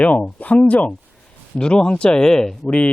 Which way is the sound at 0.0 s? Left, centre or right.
Left.